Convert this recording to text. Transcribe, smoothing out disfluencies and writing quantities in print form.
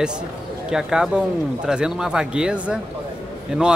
que acabam trazendo uma vagueza enorme.